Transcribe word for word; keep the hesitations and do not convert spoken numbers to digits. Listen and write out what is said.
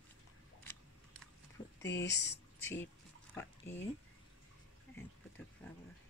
Put this teapot in and put the flower.